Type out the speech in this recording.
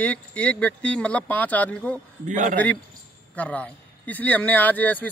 एक व्यक्ति मतलब 5 आदमी को गरीब कर रहा है। इसलिए हमने आज एसपी।